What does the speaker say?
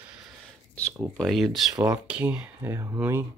Desculpa aí o desfoque, é ruim.